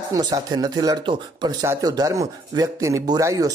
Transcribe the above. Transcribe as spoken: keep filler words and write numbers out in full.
આત્મ સાથે નથી લડતો, પણ સાચો ધર્મ વ્યક્તિની બુરાઈઓ.